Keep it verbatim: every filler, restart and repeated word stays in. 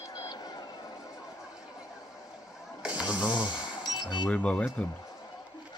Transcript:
Oh no, I will my weapon.